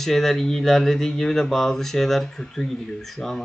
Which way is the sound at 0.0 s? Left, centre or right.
Centre.